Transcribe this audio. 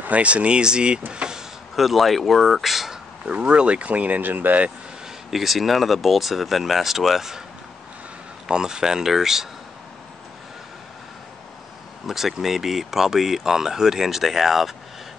Nice and easy. Hood light works. They're really clean engine bay. You can see none of the bolts have been messed with on the fenders. Looks like maybe probably on the hood hinge they have.